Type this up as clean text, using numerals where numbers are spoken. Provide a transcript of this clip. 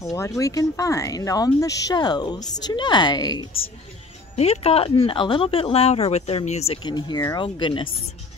What we can find on the shelves tonight. They've gotten a little bit louder with their music in here. Oh, goodness.